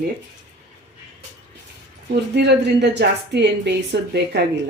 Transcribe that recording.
ಹುರಿದಿರೋದ್ರಿಂದ ಜಾಸ್ತಿ ಏನು ಬೇಯಿಸೋದು ಬೇಕಾಗಿಲ್ಲ.